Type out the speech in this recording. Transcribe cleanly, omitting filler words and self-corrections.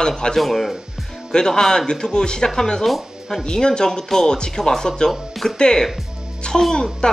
과정을 그래도 한 유튜브 시작하면서 한 2년 전부터 지켜봤었죠. 그때 처음 딱